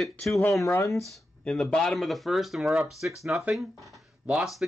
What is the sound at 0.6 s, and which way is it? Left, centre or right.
Speech, left.